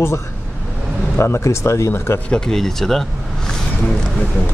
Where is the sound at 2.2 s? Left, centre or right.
Centre.